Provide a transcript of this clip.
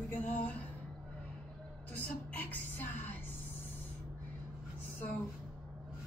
We're gonna do some exercise. So.